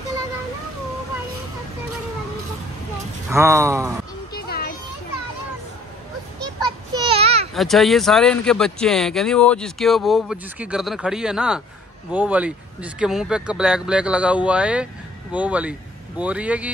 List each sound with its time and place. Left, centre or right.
3.3 s speech: centre
4.3 s music: left
7.1 s a sound: centre
7.5 s speech: centre